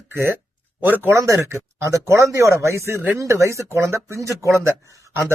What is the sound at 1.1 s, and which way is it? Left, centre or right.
A man's voice, right.